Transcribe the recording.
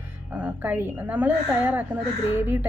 കഴിയും. നമ്മൾ തയ്യാറാക്കുന്നത് ഗ്രേവി.